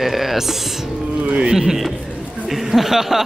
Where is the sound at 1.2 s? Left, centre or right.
Centre.